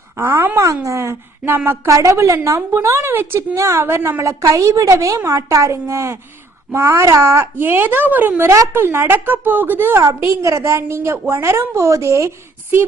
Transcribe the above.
ஆமாங்க, நம்ம கடவுளை நம்புனோன்னு வச்சுக்கோங்க, அவர் நம்மளை கைவிடவே மாட்டாருங்க. மாறா ஏதோ ஒரு மிராக்கிள் நடக்க போகுது அப்படிங்கிறத நீங்க உணரும் போதே.